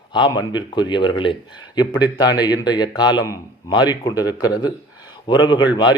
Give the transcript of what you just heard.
ஆம் அன்பிற்குரியவர்களே, இப்படித்தானே இன்றைய காலம் மாறிக்கொண்டிருக்கிறது. உறவுகள் மாறி.